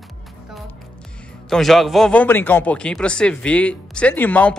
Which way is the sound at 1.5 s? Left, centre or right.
Centre.